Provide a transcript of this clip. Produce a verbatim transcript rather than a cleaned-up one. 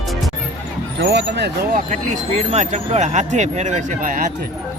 જોવો તમે, જોવો કેટલી સ્પીડમાં ચકડોળ હાથે ફેરવે છે ભાઈ, હાથે.